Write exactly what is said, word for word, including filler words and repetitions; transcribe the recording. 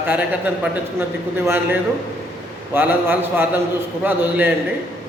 కార్యకర్తను పట్టించుకున్న దిక్కు దివాన్ లేదు. వాళ్ళ వాళ్ళ స్వార్థం చూసుకున్నారు, అది వదిలేయండి.